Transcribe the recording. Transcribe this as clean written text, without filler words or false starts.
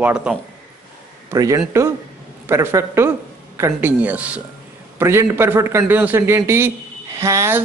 వాడతాం. Present perfect continuous. Present perfect continuous అంటే ఏంటి? హ్యాజ్.